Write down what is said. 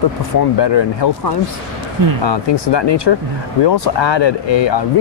Perform better in hill climbs, things of that nature. We also added a